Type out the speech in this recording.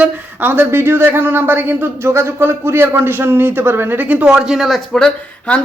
আমাদের ভিডিও দেখানো নাম্বারে কিন্তু যোগাযোগ করলে কুরিয়ার কন্ডিশন নিতে পারবেন। এটা কিন্তু অরিজিনাল এক্সপোর্টের।